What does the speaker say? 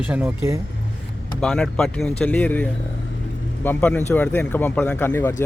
Okay. Bonnet పట్టి నుంచి వెళ్ళి బంపర్ నుంచి పడితే వెనక బంపర్ దాకా అన్ని.